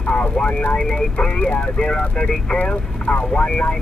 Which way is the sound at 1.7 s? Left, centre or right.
Left.